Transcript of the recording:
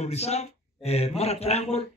Reserve, Mara Triangle.